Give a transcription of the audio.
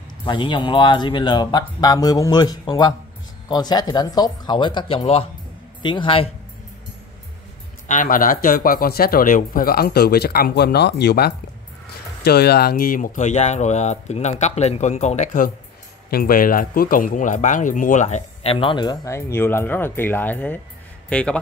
Và những dòng loa JBL Bass 30 40 vân vân. Concept thì đánh tốt hầu hết các dòng loa, tiếng hay. Ai mà đã chơi qua concept rồi đều phải có ấn tượng về chất âm của em nó. Nhiều bác chơi nghi một thời gian rồi từng nâng cấp lên con deck hơn, nhưng về là cuối cùng cũng lại bán đi mua lại em nó nữa. Đấy, nhiều lần rất là kỳ lạ thế. Khi các bác.